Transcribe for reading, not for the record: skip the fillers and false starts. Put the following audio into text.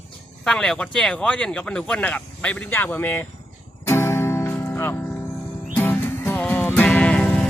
ฟังแล้วก็แจ้งขอเรียนกับทุกคนนะครับใบปริญญาเพื่อแม่ อ้าว พ่อแม่